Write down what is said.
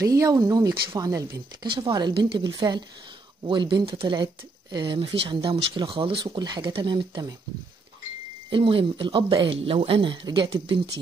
وانهم يكشفوا عن البنت. كشفوا على البنت بالفعل، والبنت طلعت مفيش عندها مشكلة خالص وكل حاجة تمام التمام. المهم الأب قال لو أنا رجعت ببنتي.